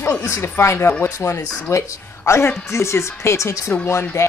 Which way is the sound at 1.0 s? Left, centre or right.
Left.